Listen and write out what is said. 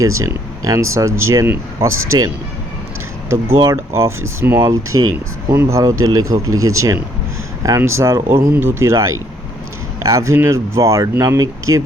লিখেছেন? Answer Jane Austen. The God of Small Things কোন ভারতীয় লেখক লিখেছেন? অ্যান্সার অরুন্ধতী রায়। অ্যাভিনের বার্ড নামে কে